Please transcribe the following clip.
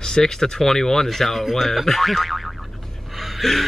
6 to 21 is how it went.